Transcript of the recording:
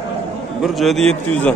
Bir joyda 700 dan.